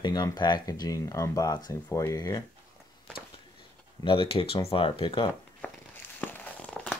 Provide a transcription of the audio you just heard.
Unpackaging, unboxing for you here. Another Kicks on Fire pick up.